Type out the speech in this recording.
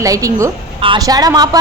Lighting. Ashadha.